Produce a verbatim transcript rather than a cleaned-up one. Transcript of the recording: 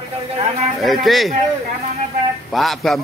Oke. Pak Bambang.